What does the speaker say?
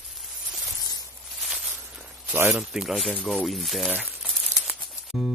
So I don't think I can go in there.